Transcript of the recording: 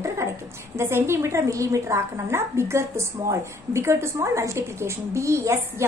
கிடைக்கும். இந்த centimetre millimetre ஆக்கணும்னா bigger to small, bigger to small multiplication, BSM.